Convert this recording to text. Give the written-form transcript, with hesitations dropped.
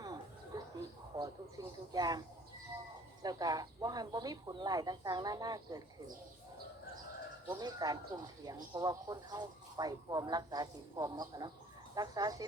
ยุติขอทุกสิ่งทุกอย่าง แล้วก็บ่ให้บ่มีผลร้ายต่างๆนานาเกิดขึ้น บ่มีการทุ่มเถียง เพราะว่าคนเฮาไปพร้อมรักษาศีลพร้อมเนาะค่ะเนาะรักษาศีล